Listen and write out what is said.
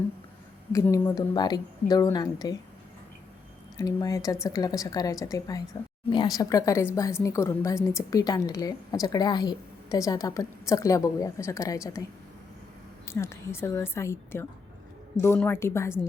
गिरणीमधून बारीक दळून आणते आणि मग ह्याच्या चकल्या कशा करायच्या ते पाहायचं. मी अशा प्रकारेच भाजणी करून भाजणीचं पीठ आणलेलं आहे, माझ्याकडे आहे. त्याच्यात आपण चकल्या बघूया कशा करायच्या ते. आता हे सगळं साहित्य, 2 वाटी भाजणी.